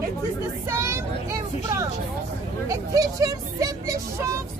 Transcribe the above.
It is the same in France. A teacher simply shoves